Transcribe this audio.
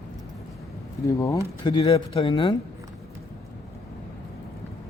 그리고 드릴에 붙어있는